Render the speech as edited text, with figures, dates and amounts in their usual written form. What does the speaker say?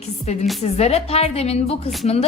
İstedim sizlere. Perdemin bu kısmında.